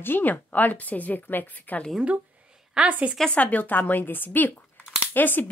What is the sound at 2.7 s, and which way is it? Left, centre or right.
Speech, centre.